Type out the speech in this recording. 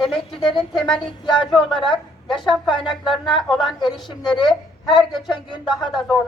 Emekçilerin temel ihtiyacı olarak yaşam kaynaklarına olan erişimleri her geçen gün daha da zorlaşıyor.